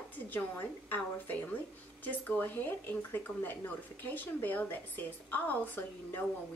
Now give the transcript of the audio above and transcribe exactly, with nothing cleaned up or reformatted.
To join our family, just go ahead and click on that notification bell that says all so you know when we